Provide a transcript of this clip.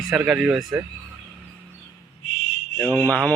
গাড়ি রয়েছে এবং।